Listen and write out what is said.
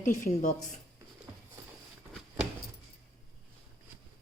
Tiffin box.